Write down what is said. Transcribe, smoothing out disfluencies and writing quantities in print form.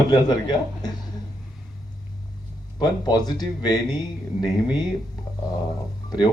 मधल्यासारख्या, पण पॉझिटिव्ह वेनी नेहमी प्रयोग.